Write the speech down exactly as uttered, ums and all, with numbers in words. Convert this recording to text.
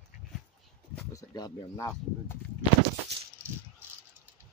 That's a goddamn nice one, too.